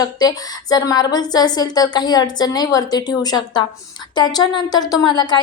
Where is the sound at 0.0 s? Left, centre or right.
Centre.